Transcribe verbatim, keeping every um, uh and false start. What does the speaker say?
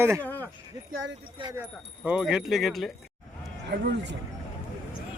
जितके आले तितके आले आता. हो, घेतले घेतले.